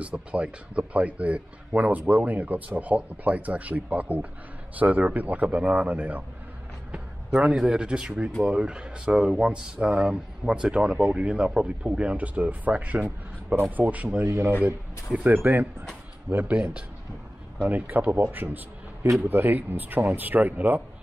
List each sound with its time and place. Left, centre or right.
0.0 s speech: centre
14.2 s speech: right
15.1 s speech: right
17.6 s speech: right